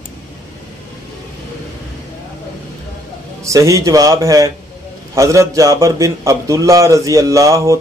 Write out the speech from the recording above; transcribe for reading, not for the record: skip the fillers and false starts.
सही जवाब है हज़रत जाबिर बिन अब्दुल्ला रज़ी अल्लाह।